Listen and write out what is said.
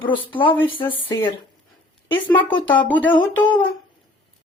Розплавився сир. І смакота буде готова.